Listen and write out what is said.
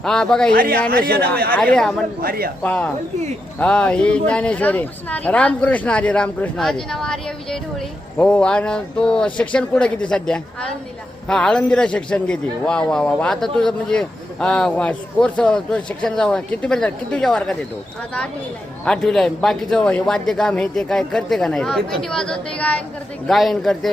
हा बघा, ही ज्ञानेश्वरी आर्या म्हण. हा, ही ज्ञानेश्वरी. रामकृष्ण हरी, रामकृष्ण हरी. माझे नाव आर्य विजय ढोळे. हो, आणि तो शिक्षण कुठं किती सध्या? आळंदीला. हा, आळंदीला शिक्षण घेते. वा वा वा वा. आता तुझं म्हणजे कोर्स, तुझं शिक्षण किती पर्यंत, कितीच्या वर्गात येतो? आता आठवीला आहे. आठवीला आहे. बाकीचं हे वाद्यकाम हे ते काय करते का नाही? हा, पेटी वाजवते, गायन करते. गायन करते.